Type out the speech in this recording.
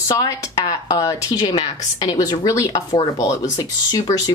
Saw it at TJMaxx and it was really affordable. It was like super, super